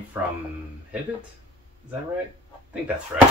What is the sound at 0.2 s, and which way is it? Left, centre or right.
Speech, centre.